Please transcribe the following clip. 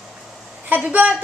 Happy birthday.